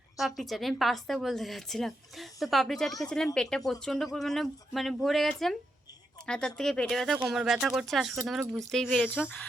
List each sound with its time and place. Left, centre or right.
0.2 s a woman's voice: centre